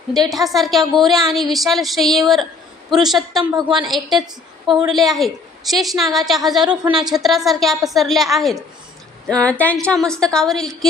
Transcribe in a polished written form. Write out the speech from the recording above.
देठासारख्या गोऱ्या आणि विशाल शय्येवर पुरुषोत्तम भगवान एकटेच पहुडले आहेत. शेषनागाच्या हजारो फणा छत्रासारख्या पसरल्या आहेत. त्यांच्या मस्तकावरील.